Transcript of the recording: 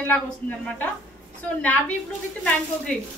లాగా వస్తుంది అనమాట. So navy blue with mango green.